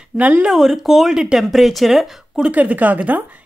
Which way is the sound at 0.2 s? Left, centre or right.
Right.